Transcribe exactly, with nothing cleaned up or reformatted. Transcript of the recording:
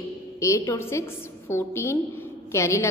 Eight और six fourteen, carry.